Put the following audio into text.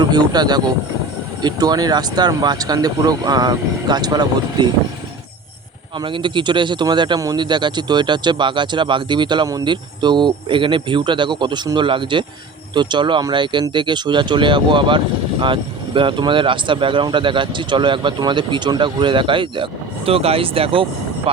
ভিউটা দেখো, একটুখানি রাস্তার মাঝখান দিয়ে পুরো গাছপালা ভর্তি। আমরা কিন্তু কিছুটা এসে তোমাদের একটা মন্দির দেখাচ্ছি। তো এটা হচ্ছে বাগআঁচড়া বাগদেবীতলা মন্দির। তো এখানে ভিউটা দেখো কত সুন্দর লাগছে। তো চলো আমরা এখান থেকে সোজা চলে যাবো আবার। তোমাদের রাস্তার ব্যাকগ্রাউন্ডটা দেখাচ্ছি, চলো একবার তোমাদের পিছনটা ঘুরে দেখাই। তো গাইস দেখো।